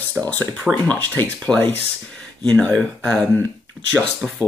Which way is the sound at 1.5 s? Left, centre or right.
Centre.